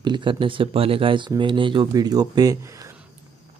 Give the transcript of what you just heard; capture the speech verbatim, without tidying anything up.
करने से पहले गाइस मैंने जो वीडियो पे।